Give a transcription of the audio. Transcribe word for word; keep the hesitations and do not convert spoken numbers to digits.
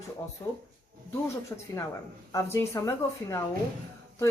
Osób dużo przed finałem, a w dzień samego finału to